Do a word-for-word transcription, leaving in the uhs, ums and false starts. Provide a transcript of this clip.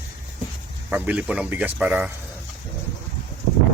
Pambili po ng bigas para.